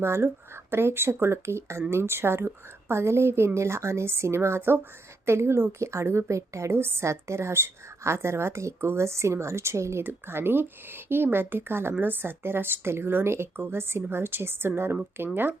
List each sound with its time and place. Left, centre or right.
0.0 s a woman's voice: right
10.0 s a woman's voice: right